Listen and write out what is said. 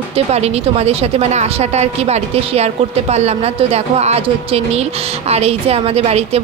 উঠতে পারিনি তোমাদের সাথে, মানে আশাটা আর কি বাড়িতে শেয়ার করতে পারলাম না। তো দেখো আজ হচ্ছে নীল, আর এই যে আমাদের বাড়িতে।